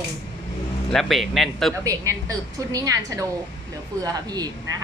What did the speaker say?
และเบรกแน่นตึบ แล้วเบรกแน่นตึบชุดนี้งานชะโดเหลือเฟือค่ะพี่นะคะ